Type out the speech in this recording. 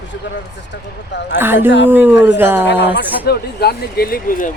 আলুর গাছ। আমার সাথে ওটি জানলে গেলেই বুঝে।